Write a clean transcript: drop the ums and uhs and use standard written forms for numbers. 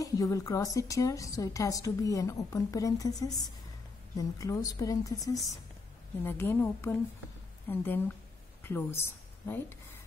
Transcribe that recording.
You will cross it here, so it has to be an open parenthesis, then close parenthesis, then again open and then close, right?